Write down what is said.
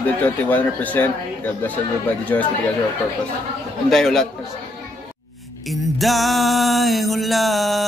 21 represent. God bless everybody. Join us together our purpose. Inday Hulat. Inday Hulat.